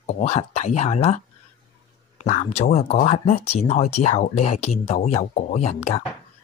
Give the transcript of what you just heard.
果核睇下啦。藍棗嘅果核呢，剪開之後，你係見到有果仁㗎。